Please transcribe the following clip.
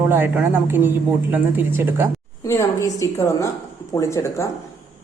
ആയിട്ടുണ്ട്. നമുക്കിനി ഈ ബോട്ടിലൊന്ന് തിരിച്ചെടുക്കാം. ഇനി നമുക്ക് ഈ സ്റ്റിക്കർ ഒന്ന് പൊളിച്ചെടുക്കാം.